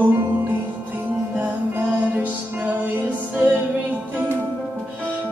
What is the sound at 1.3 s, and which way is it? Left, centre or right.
Music, centre.